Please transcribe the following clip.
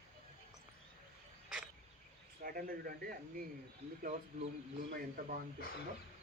గార్డెన్లో చూడండి, అన్ని ఫ్లవర్స్ బ్లూమ్ ఎంత బాగా అనిపిస్తుందో.